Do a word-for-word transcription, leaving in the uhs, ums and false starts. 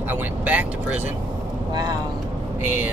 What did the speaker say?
I went back to prison. Wow. And.